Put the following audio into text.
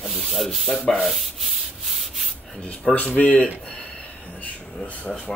I just stuck by it and just persevered. And that's why.